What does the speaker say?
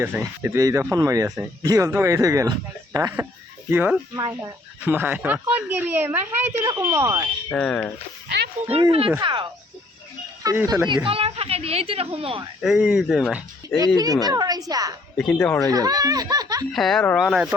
আছে। এইটো এতিয়া ফোন মাৰি আছে। কি হ'ল, তোক এৰি থৈ গ'ল? হা, কি হ'ল? মাই। ক'ত গেলি? মই সেইটো দেখো মই। এইফালে গ'ল। কলৰ ফাঁকেদি এইটো দেখো মই। এইটোৱে মাই, এইটো মাই। হৰাইছা। এইখিনিতে হৰাই গ'ল। হে, হৰা নাই।